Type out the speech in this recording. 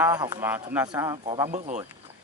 Học và chúng ta sẽ có 3 bước rồi.